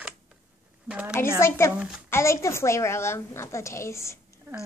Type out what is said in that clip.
Not I just like the flavor of them, not the taste.